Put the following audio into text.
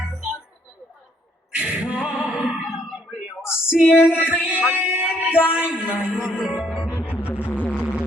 ขอ เสียงกรี๊ดได้ไหม